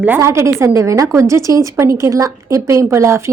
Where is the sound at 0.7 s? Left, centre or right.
Right.